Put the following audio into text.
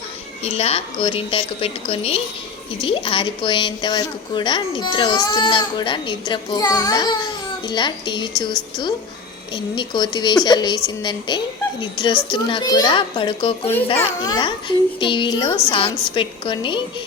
ఇలా గోరింటాకు పెట్టుకొని ఇది ఆరిపోయేంత వరకు కూడా నిద్ర వస్తున్నా కూడా నిద్రపోకుండా ఇలా టీవీ చూస్తూ ఎన్ని కోతి వేషాలు వేసిందంటే నిద్ర వస్తున్నా కూడా పడుకోకుండా ఇలా టీవీలో సాంగ్స్ పెట్టుకొని.